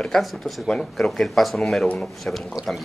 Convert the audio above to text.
Percance. Entonces, bueno, creo que el paso número uno, pues, se brincó también.